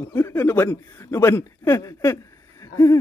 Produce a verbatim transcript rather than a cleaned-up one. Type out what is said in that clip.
Nó binh, nó binh.